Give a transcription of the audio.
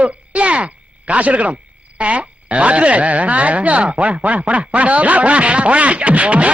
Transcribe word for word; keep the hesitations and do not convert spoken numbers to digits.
ഇല്ലേ? കാശെടുക്കണം. ഏ? ബാക്കി തരാം. കാശോ? പോടാ, പോടാ, പോടാ, പോടാ, പോടാ, പോടാ. പോടാ.